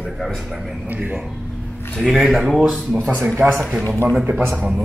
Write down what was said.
De cabeza también, ¿no? Digo, se llega ahí la luz, no estás en casa, que normalmente pasa cuando